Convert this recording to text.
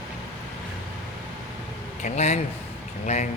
แข็งแรง แข็งแรง